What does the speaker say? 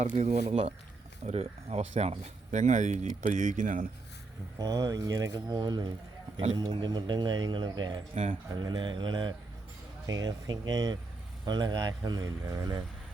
എല്ലാവർക്കും ഇതുപോലുള്ള ഒരു അവസ്ഥയാണല്ലോ. എങ്ങനെയാണ് ഇപ്പോൾ ജീവിക്കുന്നത് അങ്ങനെ? ഇപ്പോൾ ഇങ്ങനെയൊക്കെ പോകുന്നു, പിന്നെ ബുദ്ധിമുട്ടും കാര്യങ്ങളൊക്കെ. അങ്ങനെ ഇവിടെ ചികിത്സയ്ക്ക് ഉള്ള കാശൊന്നുമില്ല അങ്ങനെ.